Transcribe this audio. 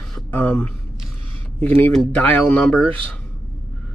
You can even dial numbers.